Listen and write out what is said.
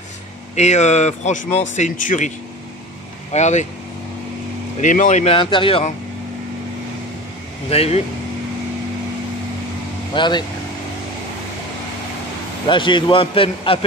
Et franchement, c'est une tuerie. Regardez. Les mains, on les met à l'intérieur. Hein. Vous avez vu? Regardez. Là, j'ai les doigts à peine.